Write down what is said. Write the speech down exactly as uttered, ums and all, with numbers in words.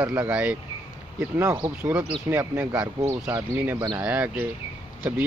लगाए। इतना खूबसूरत उसने अपने घर को उस आदमी ने बनाया है कि तबीयत।